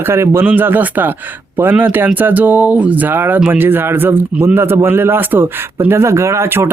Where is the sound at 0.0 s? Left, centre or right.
Right.